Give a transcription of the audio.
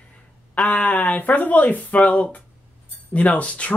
And first of all, it felt, you know,